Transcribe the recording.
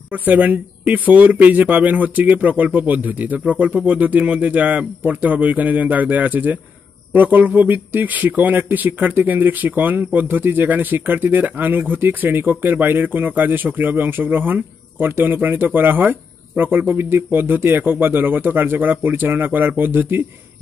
74 পেজে পাবেন হচ্ছে গিয়ে প্রকল্প পদ্ধতি। তো প্রকল্প পদ্ধতির মধ্যে যা পড়তে হবে, ওইখানে যেন দাগ দেওয়া আছে যে প্রকল্প ভিত্তিক শিখন একটি শিক্ষার্থী কেন্দ্রিক শিখন পদ্ধতি যেখানে শিক্ষার্থীদের আনুগতিক শ্রেণীকক্ষের বাইরের কোনো কাজে সক্রিয়ভাবে অংশগ্রহণ করতে অনুপ্রাণিত করা হয়। প্রকল্পভিত্তিক পদ্ধতি একক বা দলগত কার্যকলাপ পরিচালনা করার পদ্ধতি।